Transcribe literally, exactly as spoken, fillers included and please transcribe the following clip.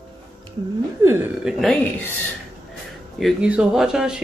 Ooh, nice. 여기서 화장실.